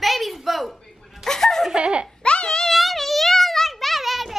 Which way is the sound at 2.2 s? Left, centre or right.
Left.